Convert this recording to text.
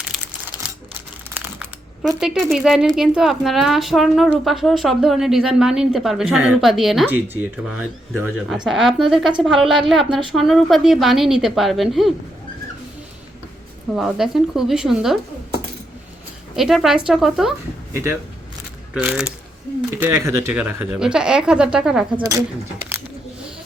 প্রত্যেকটা ডিজাইনের কিন্তু আপনারা স্বর্ণ রূপা সহ সব ধরনের ডিজাইন বানিয়ে নিতে পারবেন স্বর্ণ রূপা দিয়ে, না? জি জি, এটা বানিয়ে দেওয়া যাবে। আচ্ছা, আপনাদের কাছে ভালো লাগলে আপনারা স্বর্ণ রূপা দিয়ে বানিয়ে নিতে পারবেন। হ্যাঁ, ওয়াও, দেখেন খুবই সুন্দর। এটার প্রাইসটা কত? এটা প্রাইস, এটা 1000 টাকা রাখা যাবে। এটা 1000 টাকা রাখা যাবে। জি।